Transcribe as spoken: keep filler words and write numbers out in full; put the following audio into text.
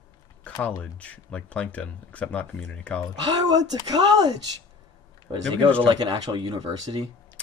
College, like Plankton, except not community college. I went to college! But does he go to like an actual university?